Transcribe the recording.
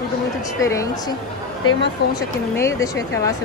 Tudo muito diferente. Tem uma fonte aqui no meio, deixa eu ir até lá se